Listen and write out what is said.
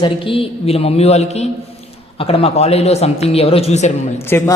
సరికి వీళ్ళ మమ్మీ వాళ్ళకి అక్కడ మా కాలేజీలో సంథింగ్ ఎవరో చూశారు మమ్మల్ని.